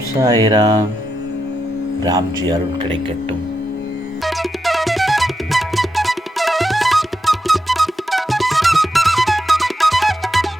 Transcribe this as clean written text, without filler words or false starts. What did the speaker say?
சாய்ராம். ராம்ஜி அருள் கிடைக்கட்டும்.